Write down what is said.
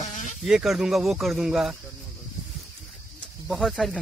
ये कर दूंगा, वो कर दूंगा, बहुत सारी।